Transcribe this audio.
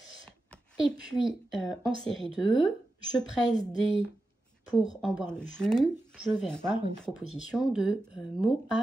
Et puis en série 2, je presse D pour en boire le jus. Je vais avoir une proposition de mots à